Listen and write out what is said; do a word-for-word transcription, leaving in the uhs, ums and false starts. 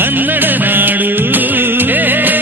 Kannada Nadu.